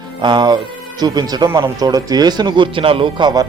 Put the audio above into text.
చూపించడం మనం చూడొచ్చు. యేసును గూర్చిన లూకా.